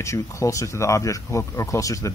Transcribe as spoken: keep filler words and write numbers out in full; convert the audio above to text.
you closer to the object or closer to the